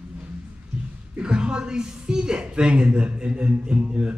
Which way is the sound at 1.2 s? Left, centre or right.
Right.